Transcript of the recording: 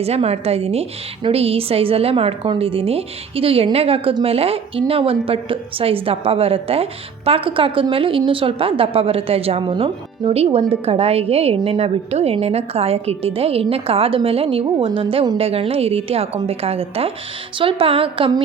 ಮಾಡ್ತಾಯಿದ್ದೀನಿ ನೋಡಿ, ಈ ಸೈಜಲ್ಲೇ ಮಾಡ್ಕೊಂಡಿದ್ದೀನಿ. ಇದು ಎಣ್ಣೆಗೆ ಹಾಕಿದ್ಮೇಲೆ ಇನ್ನೂ ಒಂದು ಪಟ್ಟು ಸೈಜ್ ದಪ್ಪ ಬರುತ್ತೆ. ಪಾಕಕ್ಕೆ ಹಾಕಿದ್ಮೇಲೂ ಇನ್ನೂ ಸ್ವಲ್ಪ ದಪ್ಪ ಬರುತ್ತೆ ಜಾಮೂನು. ನೋಡಿ, ಒಂದು ಕಡಾಯಿಗೆ ಎಣ್ಣೆನ ಬಿಟ್ಟು ಎಣ್ಣೆನ ಕಾಯಕ್ಕಿಟ್ಟಿದ್ದೆ. ಎಣ್ಣೆ ಕಾದ ಮೇಲೆ ನೀವು ಒಂದೊಂದೇ ಉಂಡೆಗಳನ್ನ ಈ ರೀತಿ ಹಾಕ್ಕೊಬೇಕಾಗತ್ತೆ. ಸ್ವಲ್ಪ ಕಮ್ಮಿ.